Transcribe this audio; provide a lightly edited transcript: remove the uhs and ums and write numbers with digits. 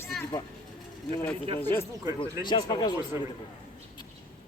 Типа, мне нравится для этот жест. Такой, Фейсбука, это для личного сейчас покажу, смотри, пользования. Такой.